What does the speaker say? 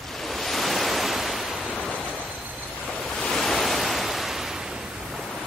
(no speech)